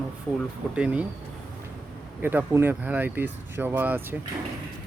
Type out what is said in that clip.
ফুল ফোটেনি। এটা পুনে ভ্যারাইটিস জবা আছে।